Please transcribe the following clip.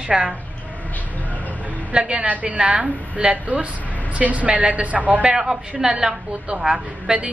Siya. Lagyan natin ng lettuce since may lettuce ako. Pero optional lang po to ha. Pwede.